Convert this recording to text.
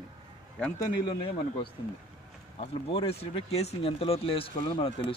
ఎంత నీళ్ళు ఉన్నాయో మనకు వస్తుంది. అసలు బోర్ వేసేటప్పుడు కేసింగ్ ఎంత లోతులో వేసుకోవాలో మనకు తెలుస్తుంది.